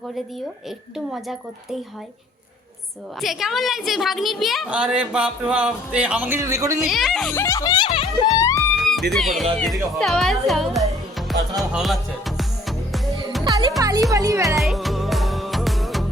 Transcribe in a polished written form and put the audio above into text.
করে দিও, একটু মজা করতেই হয়। সো কেমন লাগছে ভাগ্নির বিয়ে? আরে বাপ রে বাপ, এই আমাকে রেকর্ডিং দিদি ফটো দাও, দিদিকে ভালো সবাই সব প্রার্থনা ভালো লাগছে। খালি পালিয়ে পালিয়ে বেড়ায়।